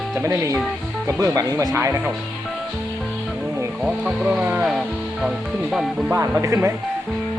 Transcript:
จะไม่ได้มีกระเบื้องแบบนี้มาใช้นะครับ ขอความกรุณาก่อนขึ้นบ้านบนบ้านเราจะขึ้นไหม